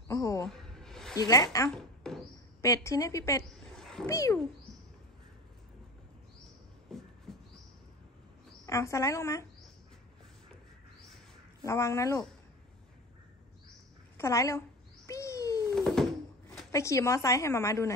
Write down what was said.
โอ้โห อีกแล้ว เอา เป็ดทีนี้พี่เป็ด ปิ้ว เอาสไลด์ลงมา ระวังนะลูก สไลด์เร็ว ปิ้ว ไปขี่มอไซค์ให้มามาดูหน่อย